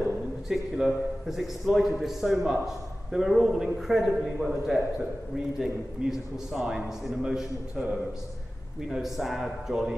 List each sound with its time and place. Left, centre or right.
0.5 s a man's voice: centre
8.8 s a man's voice: centre